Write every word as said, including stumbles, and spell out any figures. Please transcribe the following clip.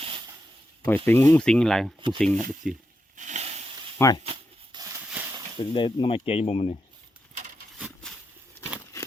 โอ้ยเป็นงูสิงอะไรงูสิงนะ เอฟ ซี ไม่ เป็นได้น้ำไม้แก่อยู่บ่มันนี่